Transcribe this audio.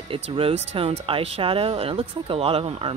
It's Rosetones eyeshadow, and it looks like a lot of them are